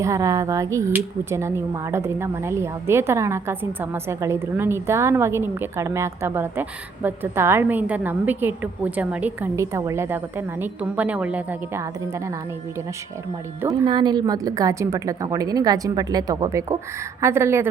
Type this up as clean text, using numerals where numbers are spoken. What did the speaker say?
ಪರಿಹಾರವಾಗಿ ಈ ಪೂಜೆನ ನೀವು ಮಾಡೋದ್ರಿಂದ ಮನೇಲಿ ಯಾವುದೇ ಥರ ಹಣಕಾಸಿನ ಸಮಸ್ಯೆಗಳಿದ್ರೂ ನಿಧಾನವಾಗಿ ನಿಮಗೆ ಕಡಿಮೆ ಆಗ್ತಾ ಬರುತ್ತೆ. ಬಟ್ ತಾಳ್ಮೆಯಿಂದ ನಂಬಿಕೆ ಇಟ್ಟು ಪೂಜೆ ಮಾಡಿ, ಖಂಡಿತ ಒಳ್ಳೆಯದಾಗುತ್ತೆ. ನನಗೆ ತುಂಬಾ ಒಳ್ಳೆಯದಾಗಿದೆ, ಆದ್ದರಿಂದ ನಾನು ಈ ವಿಡಿಯೋನ ಶೇರ್ ಮಾಡಿದ್ದು. ನಾನಿಲ್ಲಿ ಮೊದಲು ಗಾಜಿನ ಬಟ್ಲು ತೊಗೊಂಡಿದ್ದೀನಿ. ಗಾಜಿನ ಬಟ್ಲೆ ತೊಗೋಬೇಕು. ಅದರಲ್ಲಿ.